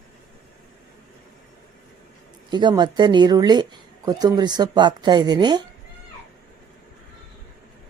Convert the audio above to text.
ಈಗ ಮತ್ತೆ ನೀರುಳ್ಳಿ, ಕೊತ್ತಂಬರಿ ಸೊಪ್ಪು ಹಾಕ್ತಾಯಿದ್ದೀನಿ.